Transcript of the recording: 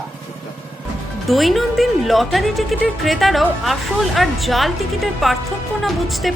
দৈনন্দিন লটারি টিকিটের ক্রেতারাও আসল আর জাল টিকিটের পার্থক্য না বুঝতে।